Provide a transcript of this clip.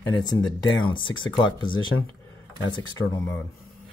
and it's in the down 6 o'clock position, that's external mode.